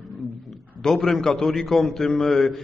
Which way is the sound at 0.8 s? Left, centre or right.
Centre.